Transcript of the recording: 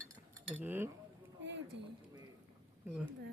দেখি।